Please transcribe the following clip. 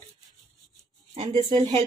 And this will help.